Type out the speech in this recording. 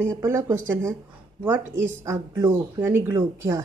पहला क्वेश्चन है, What is a globe, यानी ग्लोब क्या।